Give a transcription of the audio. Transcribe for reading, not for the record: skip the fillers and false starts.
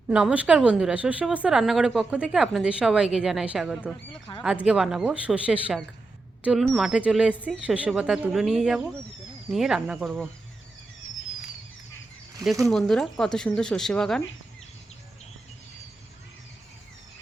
নমস্কার বন্ধুরা, শস্য বস্ত্র রান্নাঘরের পক্ষ থেকে আপনাদের সবাইকে জানাই স্বাগত। আজকে বানাবো সর্ষের শাক। চলুন মাঠে চলে এসেছি, সর্ষে পাতা তুলে নিয়ে যাব, নিয়ে রান্না করব। দেখুন বন্ধুরা, কত সুন্দর সর্ষে বাগান।